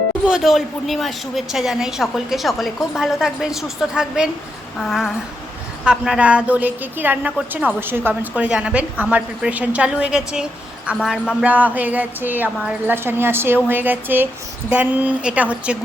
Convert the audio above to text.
শুভ দোল পূর্ণিমার শুভেচ্ছা জানাই সকলকে। সকলে খুব ভালো থাকবেন, সুস্থ থাকবেন। আপনারা দোলে কে কী রান্না করছেন অবশ্যই কমেন্টস করে জানাবেন। আমার প্রিপারেশন চালু হয়ে গেছে, আমার মামড়া হয়ে গেছে, আমার লাসানিয়া সেও হয়ে গেছে। দেন এটা হচ্ছে।